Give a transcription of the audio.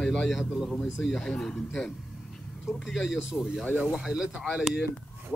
Ilaa iyo hadda la rumaysan yahay inay dhinteen. Turkiga iyo Suuriya ayaa waxay la tacaalayeen.